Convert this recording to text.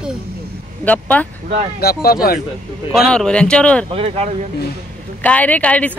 गप्पा. गप्पा पण. कोणाबरोबर? यांच्याबरोबर. काय रे, काय?